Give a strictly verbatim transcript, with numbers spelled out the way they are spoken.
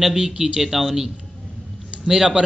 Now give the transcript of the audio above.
नबी की चेतावनी। मेरा।